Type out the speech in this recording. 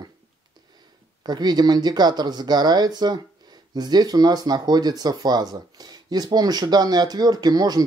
Как видим, индикатор загорается. Здесь у нас находится фаза. И с помощью данной отвертки можно